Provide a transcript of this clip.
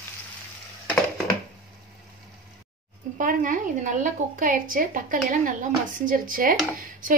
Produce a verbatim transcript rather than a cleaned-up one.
பாருங்க, இது நல்லா குக் ஆயிடுச்சு. தக்காளி எல்லாம் நல்லா மசிஞ்சிருச்சு. ஸோ.